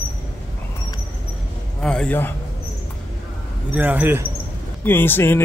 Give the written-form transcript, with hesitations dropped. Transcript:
All right, y'all. We down here. You ain't seen